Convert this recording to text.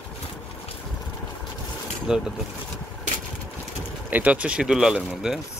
ধর, এটা ধর। এটা হচ্ছে সিঁদুর লালের মধ্যে।